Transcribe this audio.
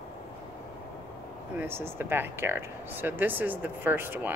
And this is the backyard. So this is the first one.